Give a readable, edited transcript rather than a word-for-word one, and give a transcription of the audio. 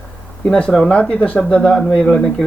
ಇನ್ನು ಶ್ರವಣಾತೀತ ಶಬ್ದದ ಅನ್ವಯಗಳನ್ನು ಕೇಳಿ.